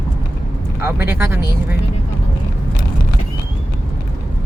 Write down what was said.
เอาไม่ได้เข้าทางนี้ใช่ไหม ไม่ได้เข้าตรงนี้